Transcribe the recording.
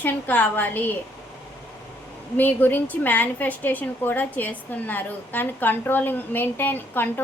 కావాలి. మీ గురించి మేనిఫెస్టేషన్ కూడా చేస్తున్నారు. కానీ కంట్రోలింగ్, మెయింటైన్.